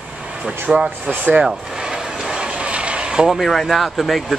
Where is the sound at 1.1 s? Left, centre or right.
Right.